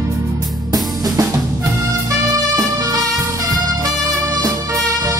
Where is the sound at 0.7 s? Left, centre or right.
Right.